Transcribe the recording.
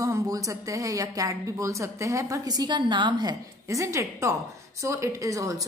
हम बोल सकते हैं या कैट भी बोल सकते हैं, पर किसी का नाम है, isn't it? Tom. So it is also